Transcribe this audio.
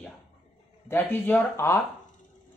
That is your R.